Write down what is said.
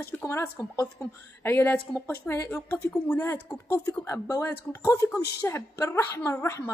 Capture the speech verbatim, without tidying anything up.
فيكم راسكم، بقاو فيكم عيالاتكم، بقاو فيكم بقاو فيكم ولادكم، بقاو فيكم ابواتكم، بقاو فيكم الشعب. الرحمة الرحمة.